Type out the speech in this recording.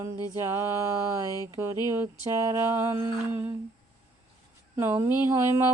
জয় করি উচ্চারণ। নমি হৈম।